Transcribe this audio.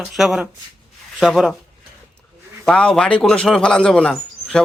শুয়ে পড়ো, শুয়ে পড়ো। পাও ভারী কোনো সময় ফেলান যাবো না। শুয়ে।